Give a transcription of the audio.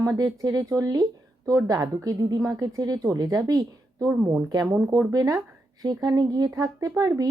আমাদের ছেড়ে চললি? তোর দাদুকে দিদিমাকে ছেড়ে চলে যাবি? তোর মন কেমন করবে না? সেখানে গিয়ে থাকতে পারবি?